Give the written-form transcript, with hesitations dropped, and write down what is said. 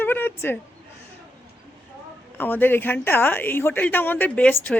মনে হচ্ছে। আমাদের এখানটা, এই হোটেলটা আমাদের বেস্ট হয়ে।